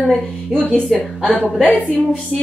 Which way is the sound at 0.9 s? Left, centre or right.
Centre.